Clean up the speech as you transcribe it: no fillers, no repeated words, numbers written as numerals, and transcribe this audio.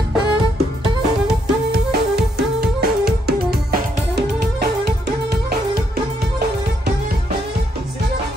(no speech)